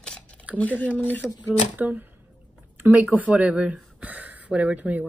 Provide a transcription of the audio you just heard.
¿Cómo que se llaman esos productos? Make Up Forever. Forever 21.